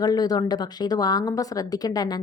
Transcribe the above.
ഇതുണ്ട്. പക്ഷേ ഇത് വാങ്ങുമ്പോൾ ശ്രദ്ധിക്കേണ്ട എന്നാ.